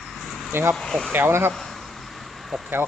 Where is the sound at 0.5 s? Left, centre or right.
Right.